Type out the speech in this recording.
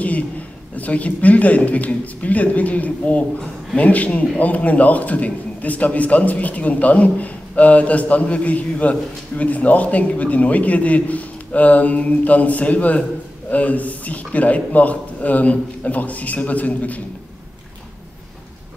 Solche Bilder entwickelt, wo Menschen anfangen nachzudenken. Das, glaube ich, ist ganz wichtig und dann, dass dann wirklich über das Nachdenken, über die Neugierde dann selber sich bereit macht, einfach sich selber zu entwickeln.